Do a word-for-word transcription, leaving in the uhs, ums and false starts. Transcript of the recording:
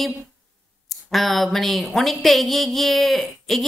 মানে অনেকটা এগিয়ে গিয়ে এগিয়ে।